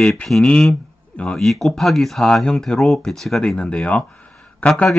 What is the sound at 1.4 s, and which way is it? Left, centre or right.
Speech, centre.